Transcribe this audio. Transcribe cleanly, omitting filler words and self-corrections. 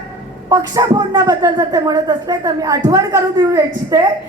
पक्ष फोडण्याबद्दल जर ते म्हणत असले तर मी आठवण करून देऊ इच्छिते.